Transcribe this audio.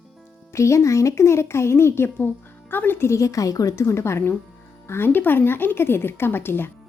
പ്രിയ നയനക്ക് നേരെ കൈ നീട്ടിയപ്പോൾ അവൾ തിരികെ കൈ കൊടുത്തുകൊണ്ട് പറഞ്ഞു, ആൻറ്റി പറഞ്ഞാൽ എനിക്കത് എതിർക്കാൻ പറ്റില്ല.